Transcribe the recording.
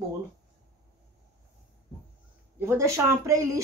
Bolo. Eu vou deixar uma playlist.